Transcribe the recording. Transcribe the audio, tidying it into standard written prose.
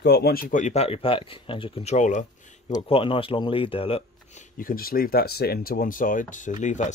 Once you've got your battery pack and your controller, you've got quite a nice long lead there, look. You can just leave that sitting to one side, so leave that.